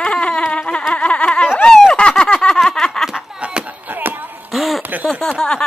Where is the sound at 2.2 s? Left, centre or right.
Centre.